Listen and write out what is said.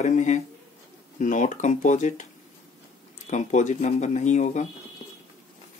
में है, not composite, composite number नहीं होगा।